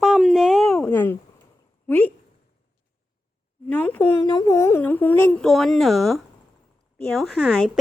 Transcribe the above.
ป้อมแล้วนั่น วิ น้องพุงน้องพุงน้องพุงเล่นกลเหรอ เดี๋ยวหายไป